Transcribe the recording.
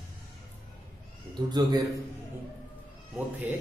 দুর্যোগের মধ্যে।